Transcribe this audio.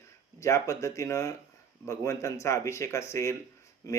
ज्या पद्धतीनं भगवंतांचा अभिषेक असेल.